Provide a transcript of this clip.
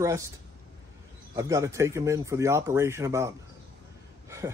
Rest. I've got to take him in for the operation about.